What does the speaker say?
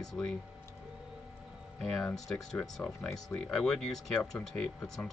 Easily and sticks to itself nicely. I would use Kapton tape, but sometimes